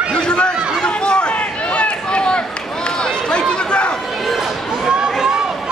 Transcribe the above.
Use your legs, bring it forward. Straight to the ground.